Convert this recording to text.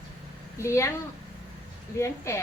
เลี้ยงแกะ